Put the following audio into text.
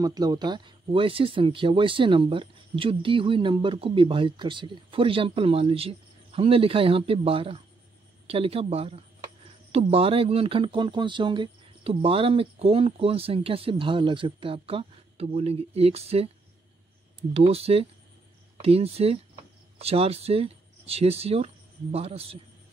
मतलब होता है वैसे संख्या, वैसे नंबर जो दी हुई नंबर को विभाजित कर सके। फॉर एग्जाम्पल मान लीजिए हमने लिखा यहाँ पे 12, क्या लिखा 12, तो 12 गुणनखंड कौन कौन से होंगे? तो 12 में कौन कौन संख्या से भाग लग सकता है आपका? तो बोलेंगे 1 से, 2 से, 3 से, 4 से, 6 से और 12 से।